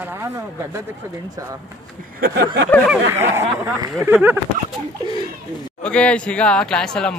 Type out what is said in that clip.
ನಾನು ಗಡ್ಡ ತೆಗ್ಸೋ ಗೆಣಸ. ಓಕೆ, ಈಗ ಕ್ಲಾಸ್ ಎಲ್ಲ.